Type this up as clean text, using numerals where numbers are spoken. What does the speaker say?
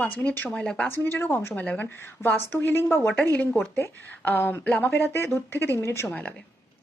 5 minute সময় লাগবে, 5 মিনিটেরও কম সময় লাগবে, কারণ বাস্তু হিলিং বা ওয়াটার হিলিং করতে লামা ফেরাতে 2 থেকে 3 মিনিট সময় লাগে।